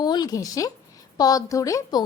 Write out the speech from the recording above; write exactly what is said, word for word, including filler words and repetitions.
কোল ঘেঁষে পথ ধরে।